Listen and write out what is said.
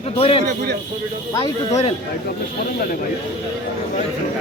একটু ধরেন ভাই, একটু ধরেন।